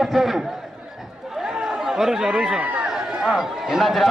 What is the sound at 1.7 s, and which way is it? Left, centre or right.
Speech, centre.